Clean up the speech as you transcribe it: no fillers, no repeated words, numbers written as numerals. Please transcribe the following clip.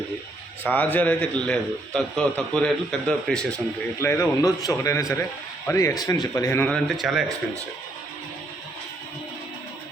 షార్జాలో అయితే ఇట్లా లేదు, తక్కువ తక్కువ రేట్లు పెద్ద ప్లేసెస్ ఉంటాయి. ఇట్లా అయితే ఉండొచ్చు ఒకటైనా సరే, మరి ఎక్స్పెన్సివ్. 1500 అంటే చాలా ఎక్స్పెన్సివ్.